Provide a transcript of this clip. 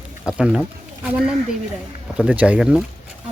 আপনার নাম? আমার নাম দেবী রায়। আপনাদের জায়গার নাম?